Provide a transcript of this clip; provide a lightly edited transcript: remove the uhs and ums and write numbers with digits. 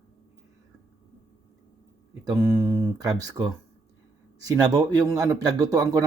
Itong crabs ko. Sinabaw, yung ano, pinaglutuan ko.